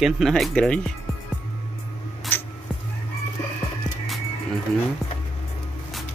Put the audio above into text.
Pequeno não, é grande. Uhum.